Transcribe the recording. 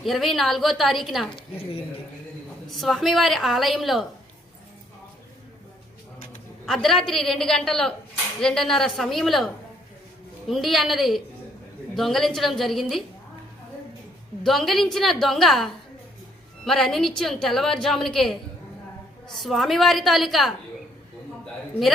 24వ తారీఖున స్వామివారి ఆలయంలో అర్ధరాత్రి 2 గంటల 2:30 సమయంలో ఉండి అన్నది దొంగలించడం జరిగింది. దొంగలించిన దొంగ మరి అన్ని నిత్యం తెల్లవారుజామునకే స్వామివారి తాలూకా.